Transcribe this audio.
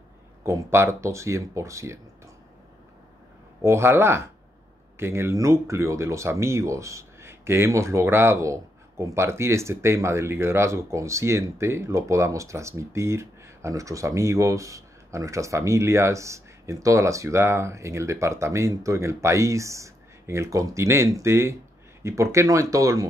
Comparto 100%. Ojalá que en el núcleo de los amigos que hemos logrado compartir este tema del liderazgo consciente, lo podamos transmitir a nuestros amigos, a nuestras familias, en toda la ciudad, en el departamento, en el país, en el continente y, ¿por qué no, en todo el mundo?